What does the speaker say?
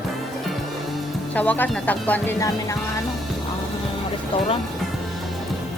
Sa wakas, natagpuan din namin ang restaurant.